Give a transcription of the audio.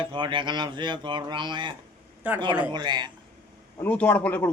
తోట నరసయ్య, తోట రామయ్య, తోట పుల్లయ్య. నువ్వు తోట పుల్లయ్య కొడుకు.